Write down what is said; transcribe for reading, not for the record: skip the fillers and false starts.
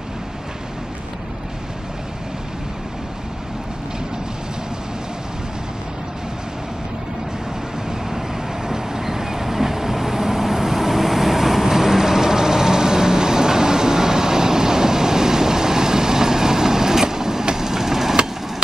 (no speech)